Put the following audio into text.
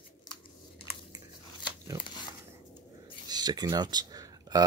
Nope. Sticky notes.